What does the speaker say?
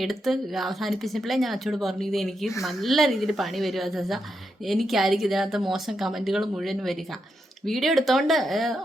എടുത്ത് അവസാനിപ്പിച്ചപ്പോഴേ ഞാൻ അച്ഛനോട് പറഞ്ഞു, ഇത് എനിക്ക് നല്ല രീതിയിൽ പണി വരിക അച്ഛാ, എനിക്കായിരിക്കും ഇതിനകത്ത് മോശം കമൻറ്റുകൾ മുഴുവൻ വരിക. വീഡിയോ എടുത്തോണ്ട്.